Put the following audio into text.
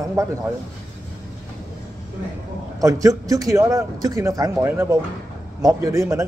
Không bắt điện thoại luôn. Còn trước trước khi đó đó, trước khi nó phản bội, nó bông 1 giờ đêm mà nó.